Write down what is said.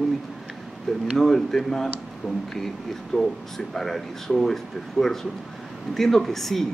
Terminó el tema con que esto se paralizó, este esfuerzo. Entiendo que sí.